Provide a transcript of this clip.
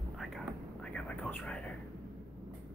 I got my Ghost Rider.